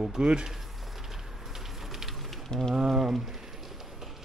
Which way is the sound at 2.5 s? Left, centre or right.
Left.